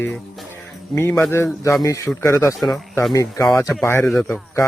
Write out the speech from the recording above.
मी माझं जेव्हा मी शूट करत असतो ना, तर आम्ही गावाच्या बाहेर जातो का.